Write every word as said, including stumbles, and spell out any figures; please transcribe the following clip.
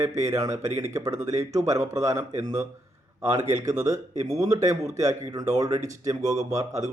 പേരാണ് പരിഗണിക്കപ്പെടുന്നതിൽ ഏറ്റവും പരമപ്രധാനം എന്ന് ആണ് കേൾക്കുന്നത്. ഈ മൂന്ന് ടൈം പൂർത്തിയാക്കിയിട്ടുണ്ട് ഓൾറെഡി ചിറ്റയം ഗോപകുമാർ. അത്.